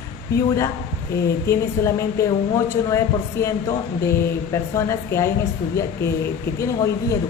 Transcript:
Piura tiene solamente un 8 o 9% de personas que hayan estudiado, que tienen hoy día educación.